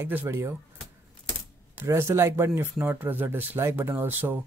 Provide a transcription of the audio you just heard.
Like this video, press the like button. If not, press the dislike button also.